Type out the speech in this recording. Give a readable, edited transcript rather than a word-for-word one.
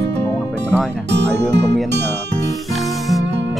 ងណាប្រិយមិត្តហើយណាហើយរឿងក៏មាន។